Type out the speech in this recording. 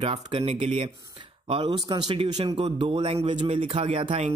Draft करने के लिए। और उस कॉन्स्टिट्यूशन को दो लैंग्वेज में लिखा गया था,